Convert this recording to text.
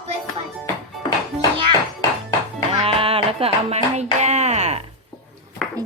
ไปไฟ เนี่ย แล้วก็เอามาให้ย่า